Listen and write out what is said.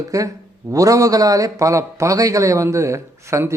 உறவுகளாலே பல பகைகளை வந்து சந்தி.